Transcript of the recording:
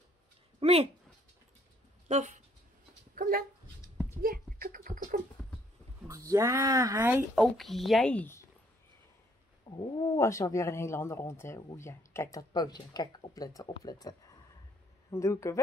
Kom hier. Love. Kom dan. Ja, kom, kom, kom, kom. Ja, hij ook jij. Oeh, dat is alweer een hele andere hond, hè. Oeh, ja. Kijk dat pootje. Kijk, opletten, opletten. Dan doe ik hem weg.